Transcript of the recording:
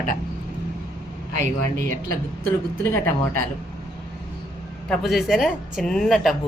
అయ్యో అండి, ఎట్లా గుత్తులు గుత్తులుగా టమోటాలు. టబ్బు చూసారా, చిన్న టబ్బు.